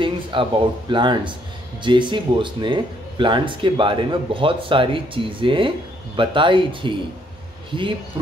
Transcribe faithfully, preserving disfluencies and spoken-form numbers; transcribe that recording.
Things about plants. J C Bose ने plants के बारे में बहुत सारी चीज़ें बताई थी। ही।